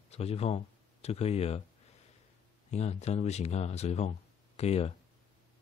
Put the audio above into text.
手去碰就可以了。你看这样都不行啊，手去碰可以了。